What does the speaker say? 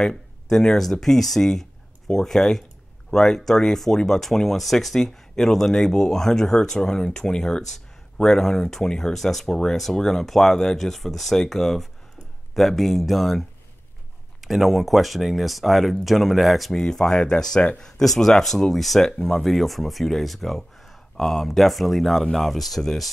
Then there's the PC 4K, right? 3840 by 2160. It'll enable 100 hertz or 120 hertz. Red 120 hertz, that's for red. So we're gonna apply that just for the sake of that being done and no one questioning this. I had a gentleman that asked me if I had that set. This was absolutely set in my video from a few days ago. Definitely not a novice to this.